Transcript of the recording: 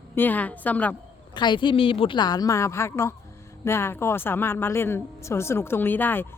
นี่ค่ะสำหรับใครที่มีบุตรหลานมาพักเนาะ นะคะก็สามารถมาเล่นสวนสนุกตรงนี้ได้